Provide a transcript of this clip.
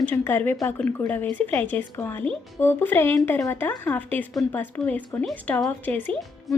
కొంచెం కరివేపాకును కూడా వేసి ఫ్రై చేసుకోవాలి. పోపు ఫ్రై అయిన తర్వాత half tea spoon పసుపు వేసుకొని స్టవ్ ఆఫ్ చేసి.